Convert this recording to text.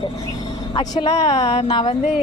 ஆக்சுவலாக நான் வந்து